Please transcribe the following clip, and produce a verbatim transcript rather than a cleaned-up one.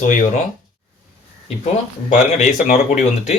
சுவை வரும். இப்போ பாருங்கள், லேசாக நுரக்கூடி வந்துட்டு.